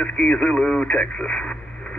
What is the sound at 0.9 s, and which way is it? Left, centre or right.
Speech, centre.